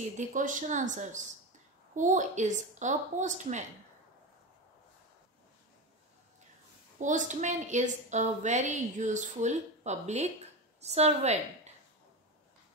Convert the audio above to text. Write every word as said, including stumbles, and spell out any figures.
The question answers. Who is a postman? Postman is a very useful public servant.